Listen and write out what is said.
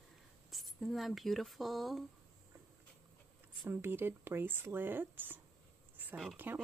Isn't that beautiful? Some beaded bracelets. So can't